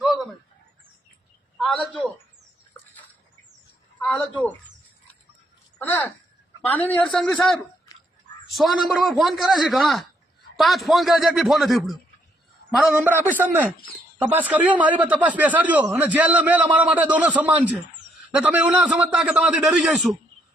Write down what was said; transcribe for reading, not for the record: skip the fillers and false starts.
જો તમે આ હાલત જુઓ, આ હાલત જુઓ. અને માનનીય હર્ષ સંઘવી સાહેબ 100 નંબર પર ફોન કરે છે ઘણા, 5 ફોન કરે છે, એક બી ફોન નથી ઉપડ્યો. મારો નંબર આપીશ તમને, તપાસ કરવી હોય મારી પર તપાસ બેસાડજો. અને જેલના મેલ અમારા માટે દોનો સમાન છે, એટલે તમે એવું ના સમજતા કે તમારાથી ડરી જઈશું.